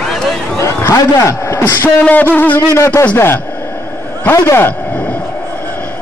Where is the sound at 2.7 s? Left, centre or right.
Left.